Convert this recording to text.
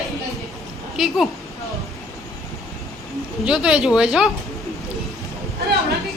કીકુ, જો તો એ જુએ છો.